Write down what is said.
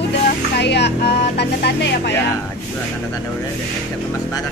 Udah kayak tanda-tanda ya Pak ya? Ya, juga tanda-tanda udah siap-siap kemas barang.